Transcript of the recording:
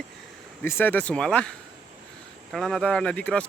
दिसतंय तुम्हाला. कारण आता नदी क्रॉस.